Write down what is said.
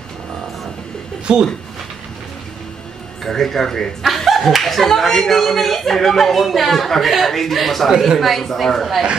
Food. Kare-kare. Kasi lagi na ako niloloko tungkol sa kare-kare, hindi ko masabi because of the R.